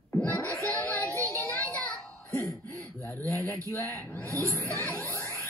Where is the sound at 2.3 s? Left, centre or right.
Left.